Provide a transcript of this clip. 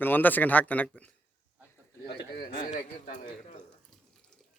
ಒಂದೇ ಸೆಕೆಂಡ್ ಹಾಕ್ತಾನೆ ಹಾಕ್ತಾನೆ.